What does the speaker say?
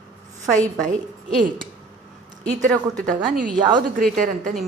5 by 8. ಈ ಥರ ಕೊಟ್ಟಿದ್ದಾಗ ನೀವು ಯಾವುದು ಗ್ರೇಟರ್ ಅಂತ.